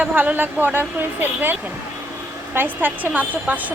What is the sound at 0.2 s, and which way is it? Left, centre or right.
Speech, right.